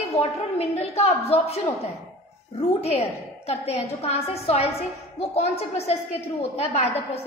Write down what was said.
Water और mineral का absorption होता है, रूट हेयर करते हैं, जो कहाँ से, सॉइल से, वो कौन से प्रोसेस के थ्रू होता है, by the process.